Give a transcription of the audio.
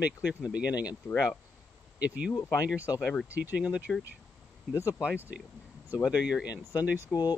Make clear from the beginning and throughout, if you find yourself ever teaching in the church, this applies to you. So whether you're in Sunday school